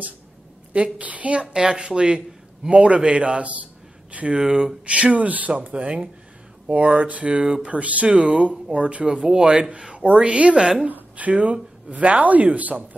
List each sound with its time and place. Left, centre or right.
0.7 s a woman's voice: right
1.5 s a woman's voice: right
4.3 s speech: right
4.8 s a woman's voice: right
5.1 s speech: right
5.7 s a woman's voice: right
6.7 s a woman's voice: right
8.1 s a woman's voice: right
11.9 s speech: right